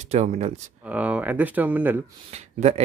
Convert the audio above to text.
Terminals. At this terminal, the